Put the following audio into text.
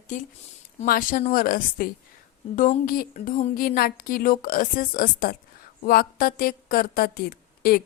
माशांवर असते. ढोंगी नाटकी लोक असेच असतात. वागतात एक, करतात एक.